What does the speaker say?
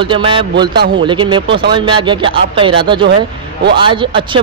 बोलते मैं बोलता हूँ, लेकिन मेरे को समझ में आ गया कि आपका इरादा जो है वो आज अच्छे।